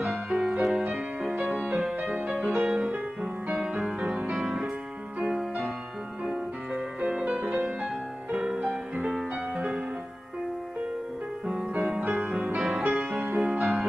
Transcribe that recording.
(no speech)